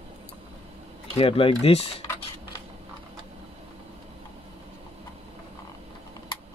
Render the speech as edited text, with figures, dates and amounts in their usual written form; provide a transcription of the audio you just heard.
Here like this.